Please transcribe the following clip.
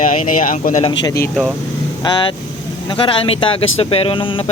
Kaya inayaan ko na lang siya dito. At nakaraan may tagas to, pero nung